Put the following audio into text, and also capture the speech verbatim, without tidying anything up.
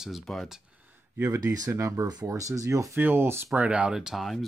But you have a decent number of forces. You'll feel spread out at times.